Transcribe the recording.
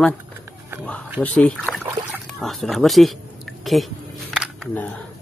Wah, bersih. Ah, sudah bersih. Oke. Nah.